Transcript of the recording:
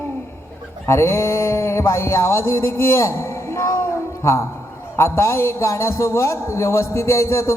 अरे बाई, आवाज येऊ दे की. हा, आता एक गाण्यासोबत व्यवस्थित यायचं.